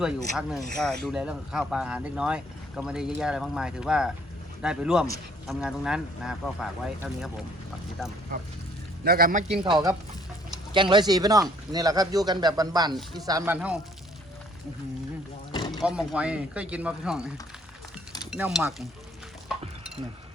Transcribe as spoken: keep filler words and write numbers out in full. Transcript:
ช่วยอยู่พักหนึ่งก็ดูแลเรื่องข้าวปลาอาหารเล็กน้อย ก็ไม่ได้เยอะแยะอะไรมากมาย ถือว่าได้ไปร่วมทำงานตรงนั้นนะครับก็ฝากไว้เท่านี้ครับผมฝากพี่ตั้ม ครับ แล้วกันมากินข้าวครับ แกงร้อยสี่พี่น้องนี่แหละครับอยู่กันแบบบ้านๆอีสานบ้านเฮา อื้อหือ อ้อมหมกหอยเคยกินมาพี่น้อง แนวหมัก นี่